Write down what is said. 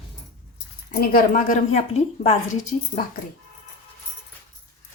आणि गरमागरम ही आपली बाजरीची भाकरी.